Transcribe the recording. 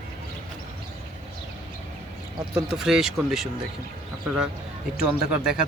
অত্যন্ত fresh condition. দেখেন আপনারা, একটু অন্ধকার দেখা।